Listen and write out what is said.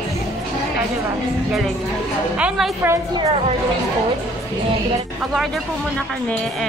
Ay, diba? Galing. And my friends here are ordering food. And mag-order po muna kami.